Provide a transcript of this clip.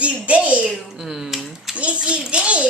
You do. Yes, you do.